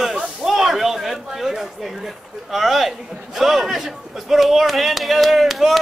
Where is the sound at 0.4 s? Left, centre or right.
Centre.